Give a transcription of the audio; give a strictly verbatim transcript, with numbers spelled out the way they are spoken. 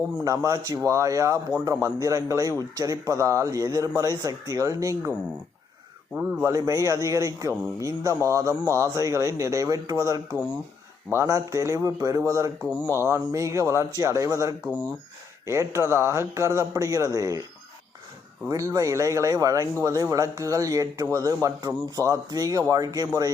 நம சிவாயா போன்ற மந்திரங்களை உச்சரிப்பதால் எதிர்மறை சக்திகள் நீங்கும், உள் வலிமை அதிகரிக்கும். இந்த மாதம் ஆசைகளை நிறைவேற்றுவதற்கும் மன தெளிவு பெறுவதற்கும் ஆன்மீக வளர்ச்சி அடைவதற்கும் ஏற்றதாக கருதப்படுகிறது. வில்வ இலைகளை வழங்குவது, விளக்குகள் ஏற்றுவது மற்றும் சாத்வீக வாழ்க்கை முறையை.